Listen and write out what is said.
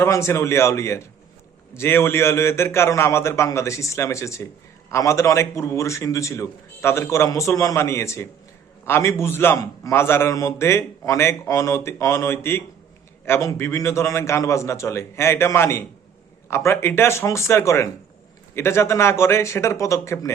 ভাঙছেন অলিয়া উলিয়ার, যে অলিয়া উলিয়াদের কারণে আমাদের বাংলাদেশ ইসলাম এসেছে। আমাদের অনেক পূর্বপুরুষ হিন্দু ছিল, তাদেরকে ওরা মুসলমান বানিয়েছে। আমি বুঝলাম মাজারের মধ্যে অনেক অনৈতিক এবং বিভিন্ন ধরনের গান বাজনা চলে, হ্যাঁ এটা মানি। আপনারা এটা সংস্কার করেন, এটা যাতে না করে সেটার পদক্ষেপ নেন।